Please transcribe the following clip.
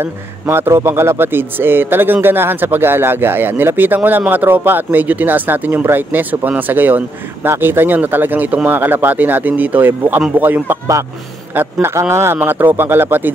Mga tropang kalapatids, eh talagang ganahan sa pag-aalaga. Ayan, nilapitan ko na mga tropa at medyo tinaas natin yung brightness upang nang sa gayon makita nyo na talagang itong mga kalapati natin dito eh bukang-buka yung pakpak at nakanganga mga tropang kalapatids.